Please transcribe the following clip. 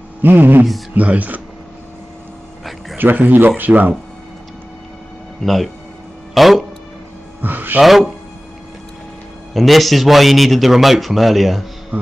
Nice. Do you reckon he locks you out? No. Oh! Oh! And this is why you needed the remote from earlier.